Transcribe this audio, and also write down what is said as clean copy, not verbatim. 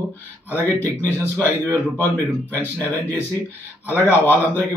అలాగే టెక్నీషియన్స్కు 5,000 రూపాయలు మీరు పెన్షన్ అరేంజ్ చేసి అలాగే వాళ్ళందరికీ.